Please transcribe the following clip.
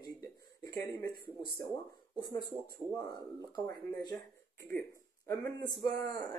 جدا، الكلمات في المستوى، وفي نفس الوقت هو لقى واحد النجاح كبير. اما بالنسبة.